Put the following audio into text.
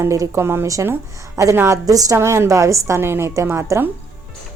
Ricoma machine. అది నా అదృష్టమే అని భావిస్తాను నేనైతే మాత్రం.